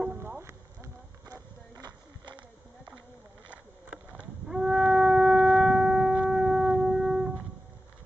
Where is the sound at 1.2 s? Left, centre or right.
Right.